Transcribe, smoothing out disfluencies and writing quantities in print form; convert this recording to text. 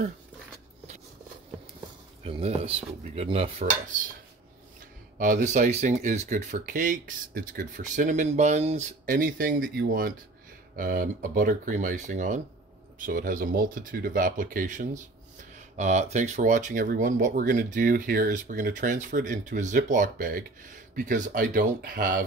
And this will be good enough for us. This icing is good for cakes. It's good for cinnamon buns, anything that you want a buttercream icing on. So it has a multitude of applications. Thanks for watching, everyone. What we're going to do here is we're going to transfer it into a Ziploc bag because I don't have